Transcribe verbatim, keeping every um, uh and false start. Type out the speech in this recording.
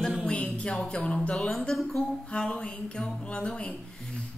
London Ween, que é o, que é o nome da London com Halloween, que é o London Ween.